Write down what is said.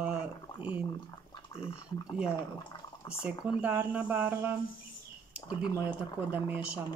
In je sekundarna barva. Dobimo jo tako, da mešamo.